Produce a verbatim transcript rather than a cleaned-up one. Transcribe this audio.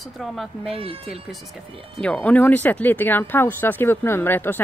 Så drar man ett mail till Pysselskafferiet. Ja, och nu har ni sett lite grann. Pausa, skriv upp numret och sen.